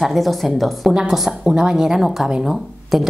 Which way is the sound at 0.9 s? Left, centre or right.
Centre.